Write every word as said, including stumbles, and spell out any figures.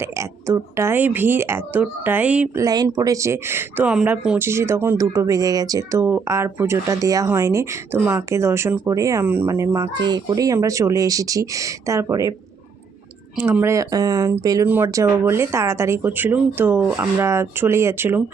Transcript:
এতটাই ভিড়, এতটাই লাইন পড়েছে, তো আমরা পৌঁছেছি তখন দুটো বেজে গেছে। তো আর পুজোটা দেওয়া হয়নি। তো মাকে দর্শন করে মানে মাকে এ করেই আমরা চলে এসেছি। তারপরে আমরা বেলুড় মঠ যাবো বলে তাড়াতাড়ি করছিলাম, তো আমরা চলে যাচ্ছিলাম।